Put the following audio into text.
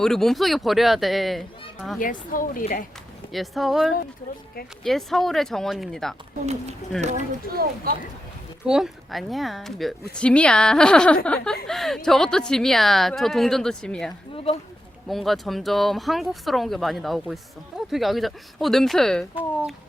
우리 몸속에 버려야 돼. 아. 옛 서울이래. 옛 서울? 들어줄게. 옛 서울의 정원입니다. 응. 뜯어올까? 돈? 아니야. 짐이야. 저것도 짐이야. 저 동전도 짐이야. 물건. 뭔가 점점 한국스러운 게 많이 나오고 있어. 어, 되게 아기자. 어, 냄새. 어.